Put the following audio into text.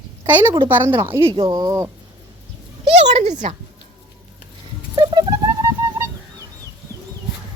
கையில் கொடு, பறந்துடும். ஐயோ ஐயோ, உடஞ்சிருச்சுடா.